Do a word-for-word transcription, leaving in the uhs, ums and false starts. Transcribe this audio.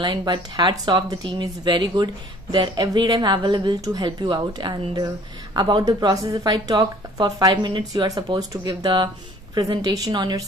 But hats off, the team is very good. They're every time available to help you out. And uh, about the process, if I talk for five minutes, you are supposed to give the presentation on your.